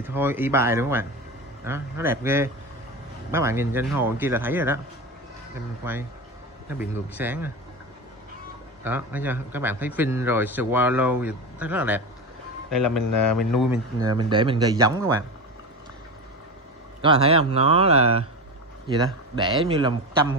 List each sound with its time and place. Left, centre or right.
0.0 s speech: centre
6.7 s speech: centre
8.8 s speech: centre
13.1 s a man's voice: left
13.5 s speech: centre
17.0 s speech: centre
19.3 s speech: centre